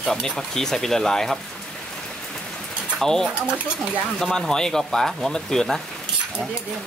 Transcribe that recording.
กับเม็ดผักชีใส่ไปหลายๆ ครับ เอา เอามือซุกของยาง น้ำมันหอยก็ป๋า หัวมันจืดนะ เดี๋ยว เดี๋ยว